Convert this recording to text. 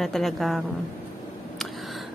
Talagang.